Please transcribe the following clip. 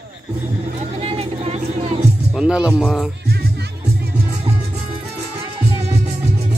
వందనాలమ్మా.